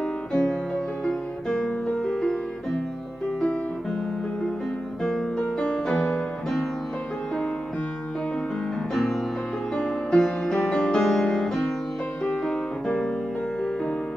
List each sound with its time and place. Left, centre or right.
0.3 s music: centre
5.0 s music: centre
8.9 s music: centre